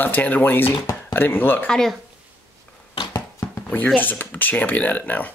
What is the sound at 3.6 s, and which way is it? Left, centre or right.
Speech, centre.